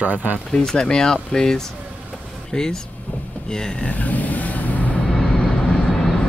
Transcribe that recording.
Drive home. Please let me out, please. Please? Yeah.